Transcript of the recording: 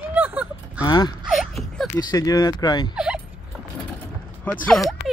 Huh? You said you're not crying. What's wrong?